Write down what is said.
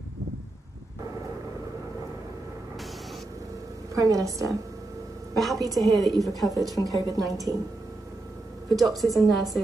Prime Minister, we're happy to hear that you've recovered from COVID-19. For doctors and nurses.